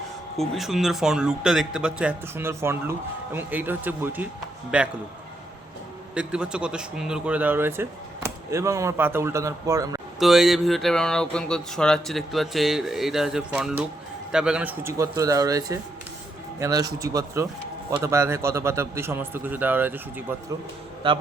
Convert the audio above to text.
খুবই সুন্দর ফ্রন্ট লুকটা দেখতে পাচ্ছ, এত সুন্দর ফ্রন্ট লুক। এবং এইটা হচ্ছে বইটির ব্যাক লুক, দেখতে পাচ্ছ কত সুন্দর করে দেওয়া রয়েছে। এবং আমার পাতা উল্টানোর পর আমরা তো এই যে ভিডিওটা আমরা ওপেন করতে সরাচ্ছি, দেখতে পাচ্ছ এইটা হচ্ছে ফ্রন্ট লুক। তারপর এখানে সূচিপত্র দেওয়া রয়েছে, এখানে সূচিপত্র কত পাতা থেকে কত পাতা অব্দি সমস্ত কিছু দেওয়া রয়েছে সূচিপত্র। তারপর।